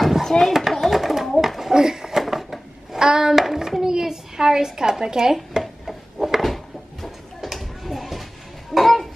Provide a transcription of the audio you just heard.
Two people. I'm just gonna use Harry's cup, okay? Yeah.